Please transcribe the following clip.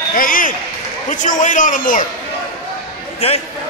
Hey, Ian, put your weight on him more. Okay?